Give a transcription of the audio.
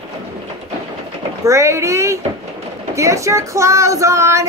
Brady, get your clothes on.